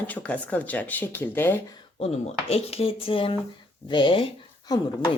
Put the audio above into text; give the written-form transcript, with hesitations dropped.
Çok az kalacak şekilde unumu ekledim ve hamurumu